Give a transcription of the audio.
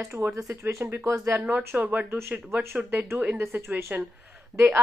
Towards the situation because they are not sure what should they do in this situation. They